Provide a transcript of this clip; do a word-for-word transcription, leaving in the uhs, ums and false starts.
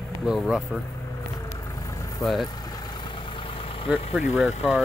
A little rougher, but pretty rare car.